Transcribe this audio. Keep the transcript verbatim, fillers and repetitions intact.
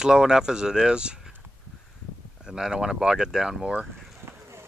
Slow enough as it is, and I don't want to bog it down more.